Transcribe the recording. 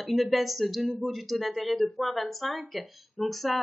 Une baisse de nouveau du taux d'intérêt de 0,25. Donc ça,